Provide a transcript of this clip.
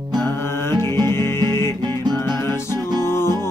あげましょう。